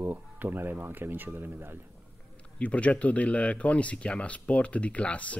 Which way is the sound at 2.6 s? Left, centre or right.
Left.